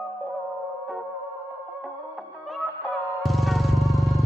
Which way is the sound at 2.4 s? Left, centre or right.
Centre.